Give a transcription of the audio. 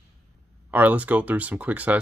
All right, let's go through some quick size